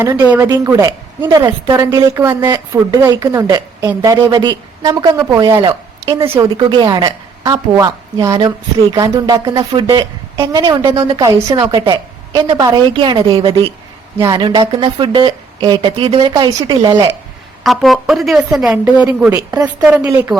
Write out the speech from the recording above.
ഞാനും രേവതിയും കൂടെ നിന്റെ റെസ്റ്റോറന്റിലേക്ക് വന്ന് ഫുഡ് കഴിക്കുന്നുണ്ട്. എന്താ രേവതി, നമുക്കങ്ങ് പോയാലോ എന്ന് ചോദിക്കുകയാണ്. ആ പോവാം, ഞാനും ശ്രീകാന്ത് ഉണ്ടാക്കുന്ന ഫുഡ് എങ്ങനെയുണ്ടെന്നൊന്ന് കഴിച്ചു നോക്കട്ടെ എന്ന് പറയുകയാണ് രേവതി. ഞാനുണ്ടാക്കുന്ന ഫുഡ് ഏട്ടത്തി ഇതുവരെ കഴിച്ചിട്ടില്ലല്ലേ? അപ്പോ ഒരു ദിവസം രണ്ടുപേരും കൂടി റെസ്റ്റോറന്റിലേക്ക്.